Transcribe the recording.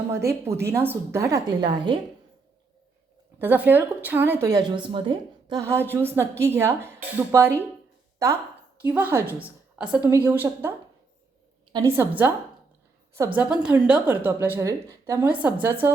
मध्ये पुदिनासुद्धा टाकलेला आहे. त्याचा फ्लेवर खूप छान येतो या ज्यूसमध्ये. तर हा ज्यूस नक्की घ्या. दुपारी ताक किंवा हा ज्यूस असं तुम्ही घेऊ शकता. आणि सब्जा पण थंड करतो आपलं शरीर, त्यामुळे सब्जाचं.